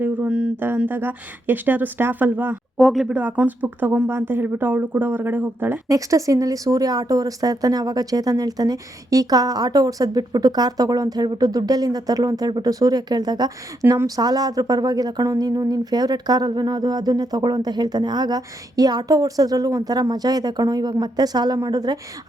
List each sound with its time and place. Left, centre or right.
0.3 s a sound: centre
0.9 s speech: right
2.7 s speech: centre
3.1 s speech: right
5.9 s a woman's voice: right
13.8 s speech: right
14.2 s speech: right